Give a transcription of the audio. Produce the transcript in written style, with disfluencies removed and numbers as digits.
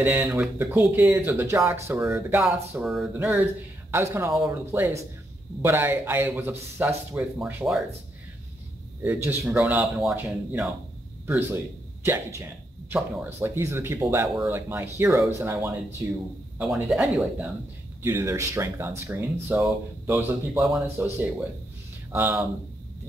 In with the cool kids or the jocks or the goths or the nerds. I was kind of all over the place, but I was obsessed with martial arts. Just from growing up and watching, you know, Bruce Lee, Jackie Chan, Chuck Norris. Like, these are the people that were like my heroes, and I wanted to emulate them due to their strength on screen. So those are the people I want to associate with.